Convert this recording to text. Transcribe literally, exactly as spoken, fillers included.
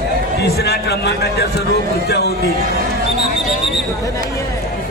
तिसऱ्या क्रमांकाच्या सर्व कुस्त्या होतील.